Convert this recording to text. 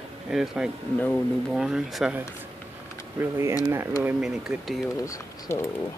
It is like no newborn size, really, and not really many good deals. So.